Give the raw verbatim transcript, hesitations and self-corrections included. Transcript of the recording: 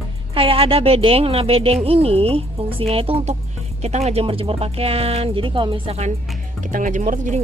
Kayak ada bedeng. Nah, bedeng ini fungsinya itu untuk kita ngejemur-jemur pakaian. Jadi kalau misalkan kita ngejemur tuh jadi.